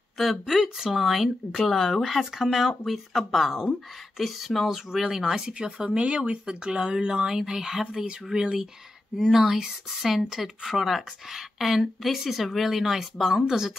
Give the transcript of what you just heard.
The Boots line, Glow, has come out with a balm. This smells really nice. If you're familiar with the Glow line, they have these really nice scented products. And this is a really nice balm. Does it